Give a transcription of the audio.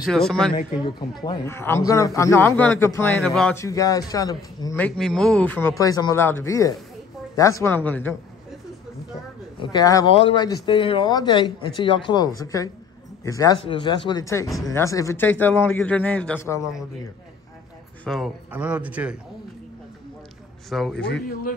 Somebody making your complaint. I'm gonna complain about you guys trying to make me move from a place I'm allowed to be at. That's what I'm gonna do. Okay, I have all the right to stay here all day until y'all close. Okay, if that's what it takes, and that's if it takes that long to get their names, that's how long I'm gonna be here. So I don't know what to tell you. So if you.